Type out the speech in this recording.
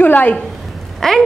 July. And